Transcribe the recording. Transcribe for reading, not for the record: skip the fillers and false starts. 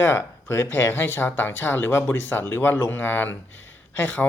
เผยแผ่ให้ชาวต่างชาติหรือว่าบริษัทหรือว่าโรงงาน ให้เขา